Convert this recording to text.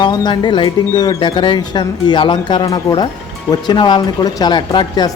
బాగుందండి lighting, decoration, ఈ అలంకరణ కూడా వచ్చిన వాళ్ళని కూడా చాలా అట్రాక్ట్ చేస్తుంది.